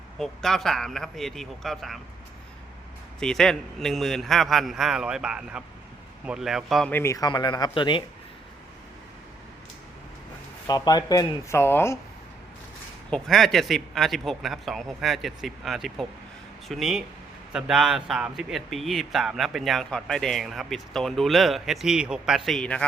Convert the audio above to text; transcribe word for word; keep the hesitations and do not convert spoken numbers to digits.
หกเก้าสาม นะครับ AT หกเก้าสาม สี่เส้น หนึ่งหมื่นห้าพันห้าร้อย บาทนะครับ หมดแล้วก็ไม่มีเข้ามาแล้วนะครับ ตัวนี้ ต่อไปเป็น สอง หก ห้า เจ็ด ศูนย์ อาร์ สิบหก นะครับ สอง หก ห้า เจ็ด ศูนย์ อาร์ สิบหก ชุดนี้สัปดาห์ สามสิบเอ็ด ปี ยี่สิบสาม นะครับ เป็นยางถอดป้ายแดงนะครับ Bridgestone Dueler HT หกแปดสี่ นะครับ